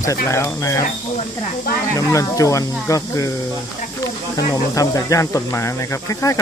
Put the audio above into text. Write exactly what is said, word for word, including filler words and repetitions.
เสร็จแล้วนะครับ นมลันจวนก็คือ ขนมทำจากย่านต้นหมานะครับคล้ายๆกับ